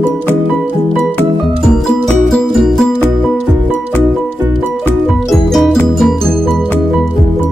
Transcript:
(no speech)